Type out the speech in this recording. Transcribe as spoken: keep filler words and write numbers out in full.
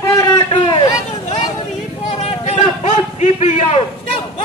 పోరాటం. జిందాబాద్ సిపిఎం.